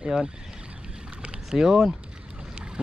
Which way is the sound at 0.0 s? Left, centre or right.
Centre.